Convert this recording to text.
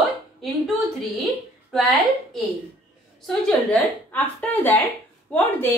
Into 3, 12a. So children, after that what they